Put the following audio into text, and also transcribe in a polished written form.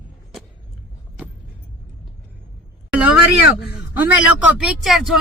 લવરિયો, અમે લોકો પિક્ચર.